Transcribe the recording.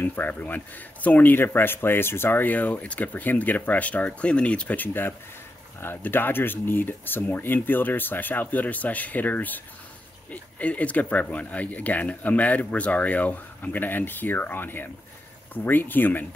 For everyone. Thorne needed a fresh place. Rosario, it's good for him to get a fresh start. Cleveland needs pitching depth. The Dodgers need some more infielders slash outfielders slash hitters. It's good for everyone. Again, Amed Rosario, I'm going to end here on him. Great human.